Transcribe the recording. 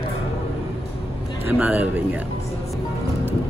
I'm not editing yet.